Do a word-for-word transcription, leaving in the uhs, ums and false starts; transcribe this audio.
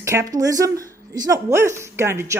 Capitalism is not worth going to jail.